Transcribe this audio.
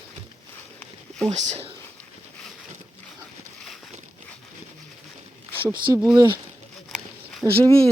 Ось. Щоб всі були живі.